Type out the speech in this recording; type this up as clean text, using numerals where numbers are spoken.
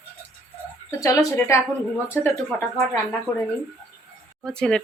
তো চলো, ছেলেটা এখন ঘুমোচ্ছে, তো একটু ফটাফট রান্না করে নিই। ও ছেলেটা।